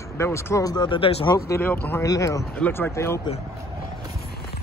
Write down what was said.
That was closed the other day, so hopefully they open right now. It looks like they open.